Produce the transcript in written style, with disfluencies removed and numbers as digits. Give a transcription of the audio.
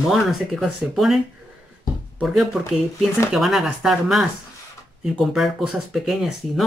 No sé qué cosas se ponen. ¿Por qué? Porque piensan que van a gastar más en comprar cosas pequeñas y no.